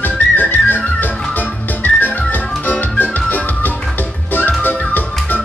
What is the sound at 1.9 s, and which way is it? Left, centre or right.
Music, left.